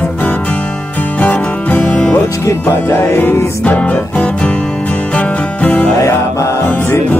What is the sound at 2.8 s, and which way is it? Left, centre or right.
Music, left.